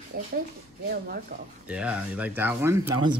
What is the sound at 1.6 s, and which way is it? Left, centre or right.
Speech, centre.